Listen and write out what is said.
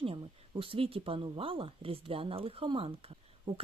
У світі панувала різдвяна лихоманка.